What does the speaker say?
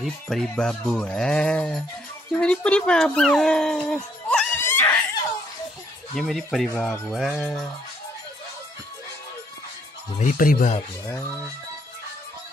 मेरी परी बाबू है, ये मेरी परी बाबू है, ये मेरी परी बाबू है, ये मेरी परी बाबू है।